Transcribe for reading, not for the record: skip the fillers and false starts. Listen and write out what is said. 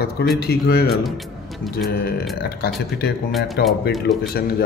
হঠাৎ করেই ঠিক হয়ে গেল যে এক কাছে পিঠে কোনো একটা অফবিট লোকেশানে।